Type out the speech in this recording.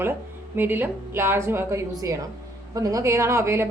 മിഡിലും ലാർജും ഒക്കെ യൂസ് ചെയ്യണം. അപ്പോൾ നിങ്ങൾക്ക് ഏതാണോ അവൈലബിൾ.